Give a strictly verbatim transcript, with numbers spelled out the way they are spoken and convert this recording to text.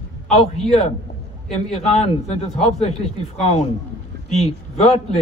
Auch hier im Iran sind es hauptsächlich die Frauen, die wörtlich.